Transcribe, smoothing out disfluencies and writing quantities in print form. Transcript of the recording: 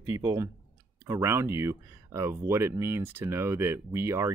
People around you of what it means to know that we are